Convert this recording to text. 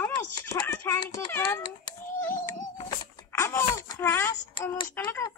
Almost trying to get cover. I think crash and it's gonna go.